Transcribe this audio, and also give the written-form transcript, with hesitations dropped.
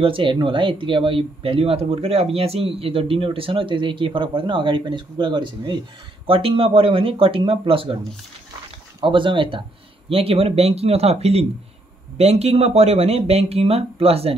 चाहिँ हेर्नु होला है। यत्तिकै अब यो भ्याल्यु मात्र पुट गऱ्यो। अब यहाँ चाहिँ यो डिनोटेसन हो, त्यो चाहिँ केही फरक पर्दैन, अगाडि पनि यसको कुरा गरिसक्यौँ है। कटिङमा पऱ्यो भने कटिङमा प्लस गर्ने। अब जाउँ यता, यहाँ के भन्यो ब्याङ्किङ अथवा फिलिङ, ब्याङ्किङमा पऱ्यो भने ब्याङ्किङमा प्लस जाने।